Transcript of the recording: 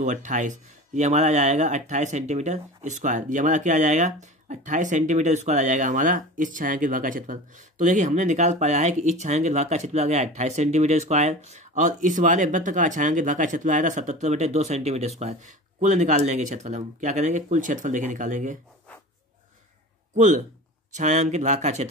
28, ये हमारा आ जाएगा 28 सेंटीमीटर स्क्वायर। ये हमारा क्या आ जाएगा, 28 सेंटीमीटर स्क्वायर आ जाएगा हमारा इस छायांकित भाग का क्षेत्रफल। तो देखिए हमने निकाल पाया है कि इस छायांकित भाग का क्षेत्रफल आ गया 28 सेंटीमीटर स्क्वायर और इस वाले वृत्त का छायांकित भाग का क्षेत्रफल आया था 77/2 सेंटीमीटर स्क्वायर। कुल निकाल लेंगे क्षेत्रफल, हम क्या करेंगे, कुल क्षेत्रफल देखिए निकालेंगे, कुल छायांकित भाग का क्षेत्रफल।